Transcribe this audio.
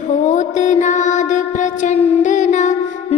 होत नाद प्रचंडना।